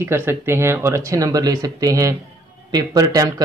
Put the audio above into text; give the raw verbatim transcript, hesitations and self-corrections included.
कर सकते हैं और अच्छे नंबर ले सकते हैं। Paper attempt.